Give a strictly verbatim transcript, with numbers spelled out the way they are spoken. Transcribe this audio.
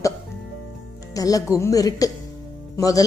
நல்ல கும் இருட்டு. முதல்ல.